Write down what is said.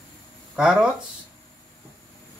Carrots.